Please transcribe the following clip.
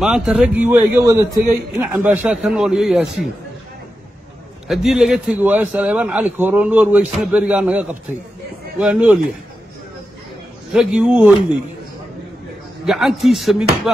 Maanta raggii waa iga wada tegey, in Cambaashaa ka nool iyo Yaasiin. Haddii laga tegi waayo, Saleebaan Cali Kooroo Norweysna berigaa naga qabtay waa nool yahay. Raggii wuu hoyday gacantiisa midig.